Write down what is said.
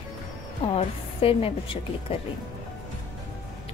और फिर मैं पिक्चर क्लिक कर रही हूँ।